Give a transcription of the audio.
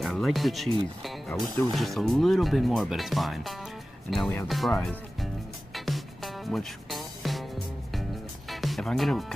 I like the cheese. I wish there was just a little bit more, but it's fine. And now we have the fries, which, if I'm going to